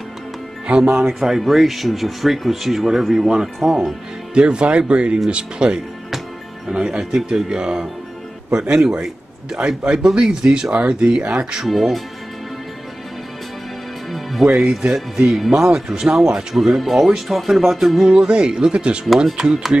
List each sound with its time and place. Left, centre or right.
0.7 s speech: right
1.4 s a man's voice: centre
4.4 s a man's voice: right
11.6 s speech: centre
14.6 s a man's voice: centre
18.1 s speech: centre
19.2 s a man's voice: centre